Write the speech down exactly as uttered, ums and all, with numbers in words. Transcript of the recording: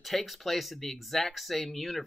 Takes place in the exact same universe.